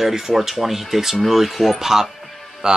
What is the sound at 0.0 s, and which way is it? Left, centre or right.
Speech, centre.